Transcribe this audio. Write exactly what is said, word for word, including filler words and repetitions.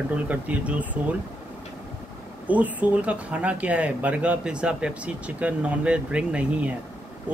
Control करती है जो सोल, उस सोल का खाना क्या है? Burger, pizza, Pepsi, chicken, nonveg, drink नहीं है।